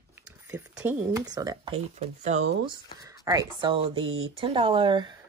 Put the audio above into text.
15, so that paid for those. All right, so the $10